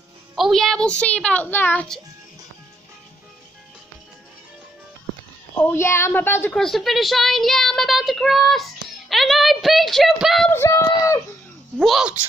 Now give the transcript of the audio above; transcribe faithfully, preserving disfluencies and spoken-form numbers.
Oh yeah, we'll see about that. Oh yeah, I'm about to cross the finish line. Yeah, I'm about to cross. And I beat you, Bowser! What?